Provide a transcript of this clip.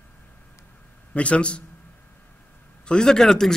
Make sense? So these are the kind of things.